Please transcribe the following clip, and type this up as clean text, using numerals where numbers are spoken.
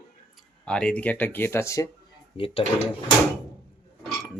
আর এদিকে একটা গেট আছে, গেটটা দিয়ে।